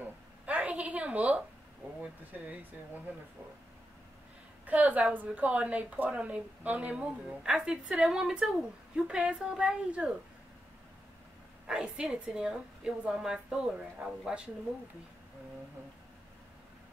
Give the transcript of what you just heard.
I ain't hit him up. Well, what the hell he said 100 for? Cause I was recording they part on that movie. I sent it to that woman too. You passed her page up. I ain't sent it to them. It was on my story. I was watching the movie. Mm-hmm.